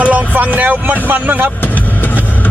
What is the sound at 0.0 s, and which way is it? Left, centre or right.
Vehicle, right.